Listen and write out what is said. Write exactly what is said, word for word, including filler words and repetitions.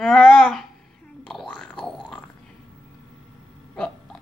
Ah.